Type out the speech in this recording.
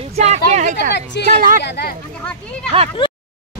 चाटे है त चल हट हट।